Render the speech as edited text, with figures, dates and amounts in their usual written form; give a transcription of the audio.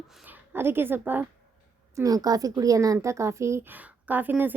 ಅದಕ್ಕೆ ಸ್ವಲ್ಪ ಕಾಫಿ ಕುಡಿಯೋಣ ಅಂತ ಕಾಫಿನ.